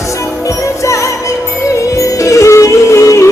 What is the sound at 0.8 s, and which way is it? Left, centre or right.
Music, left.